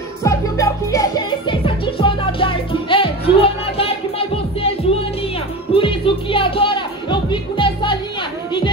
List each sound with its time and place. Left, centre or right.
0.2 s music: centre